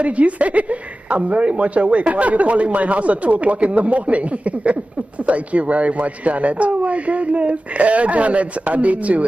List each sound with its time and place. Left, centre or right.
0.0 s a woman's voice: right